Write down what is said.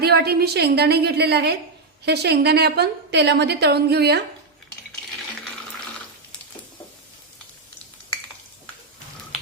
अर्धी वाटी मी शेंगदाणे घेतलेले आहेत. हे शेंगदाणे आपण तेलामध्ये तळून घेऊया.